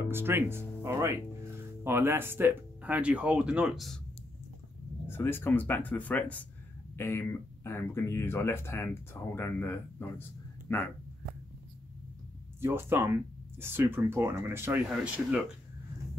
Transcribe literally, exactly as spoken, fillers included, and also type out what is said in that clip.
The strings. All right, our last step, how do you hold the notes? So this comes back to the frets, um, and we're gonna use our left hand to hold down the notes. Now, your thumb is super important. I'm gonna show you how it should look.